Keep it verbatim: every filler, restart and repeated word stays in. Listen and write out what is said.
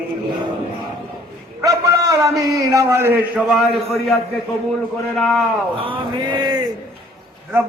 রব্বুল আলামিন, আমাদের সবার ফরিয়াদকে কবুল করে নাও। আমিন।